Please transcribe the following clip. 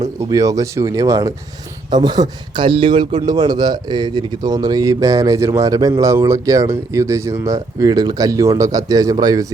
ഉപയോഗശൂന്യമാണ്. അപ്പോൾ കല്ലുകൾ കൊണ്ട് പണിത, എനിക്ക് തോന്നുന്നത് ഈ മാനേജർമാരുടെ ബംഗ്ലാവുകളൊക്കെയാണ് ഈ ഉദ്ദേശിക്കുന്ന വീടുകൾ. കല്ലുകൊണ്ടൊക്കെ അത്യാവശ്യം പ്രൈവസി.